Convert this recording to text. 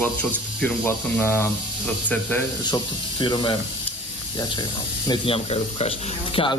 Защото си татуирам главата на ръцете, защото татуираме. Я чакай малко. Не, ти няма как да покажеш. Така,